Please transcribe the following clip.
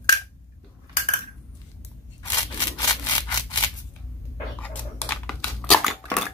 (no speech)